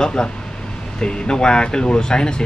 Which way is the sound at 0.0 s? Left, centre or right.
Centre.